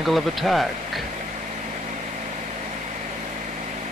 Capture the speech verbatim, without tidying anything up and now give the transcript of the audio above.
Angle of attack.